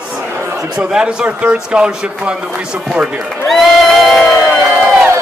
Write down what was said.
And so that is our third scholarship fund that we support here.